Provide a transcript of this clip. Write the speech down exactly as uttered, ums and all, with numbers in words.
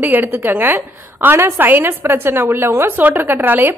எடுத்துக்கங்க. ஆனா சைனஸ் பிரச்சனை உள்ளவங்க சோற்று கற்றாழையை